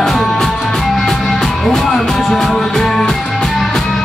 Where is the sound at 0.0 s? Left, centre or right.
Centre.